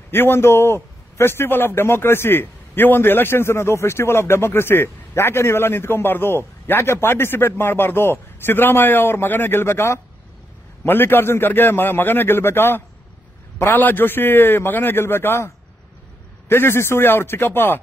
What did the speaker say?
ಈ ಒಂದು festival of democracy, ಈ ಒಂದು ಎಲೆಕ್ಷನ್ಸ್ ಅನ್ನೋದು festival of democracy. ಯಾಕೆ ನೀವೆಲ್ಲ ನಿಂತ್ಕೊಬಾರ್ದು? ಯಾಕೆ ಪಾರ್ಟಿಸಿಪೇಟ್ ಮಾಡಬಾರ್ದು? ಸಿದ್ದರಾಮಯ್ಯ ಅವ್ರ ಮಗನೇ ಗೆಲ್ಬೇಕಾ? ಮಲ್ಲಿಕಾರ್ಜುನ್ ಖರ್ಗೆ ಮಗನೇ ಗೆಲ್ಬೇಕಾ? ಪ್ರಹ್ಲಾದ್ ಜೋಶಿ ಮಗನೇ ಗೆಲ್ಬೇಕಾ? ತೇಜಸ್ವಿ ಸೂರ್ಯ ಅವ್ರ ಚಿಕ್ಕಪ್ಪ.